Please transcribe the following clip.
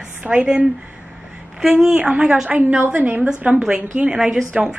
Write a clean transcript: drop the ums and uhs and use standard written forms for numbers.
Slide-in thingy. Oh my gosh, I know the name of this, but I'm blanking and I just don't.